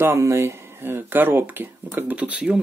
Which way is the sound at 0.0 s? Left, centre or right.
Right.